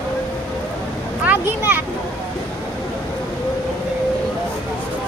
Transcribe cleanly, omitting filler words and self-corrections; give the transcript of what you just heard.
Agimat.